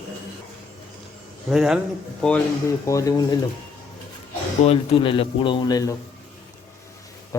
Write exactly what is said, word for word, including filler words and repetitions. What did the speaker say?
લઈ હાલ ને, પવાલી બે પવાલી હું લઈ લઉં, પવાલી તું લઈ લે, પૂળો હું લઈ લઉં.